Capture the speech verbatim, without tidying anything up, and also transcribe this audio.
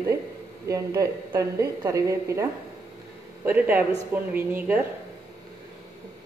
രണ്ട് തണ്ട് കറിവേപ്പില, ഒരു table spoon vinegar.